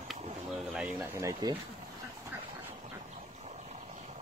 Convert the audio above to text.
ទៅមើលកន្លែងយើងដាក់ចំណីទា។